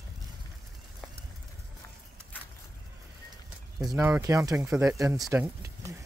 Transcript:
There's no accounting for that instinct.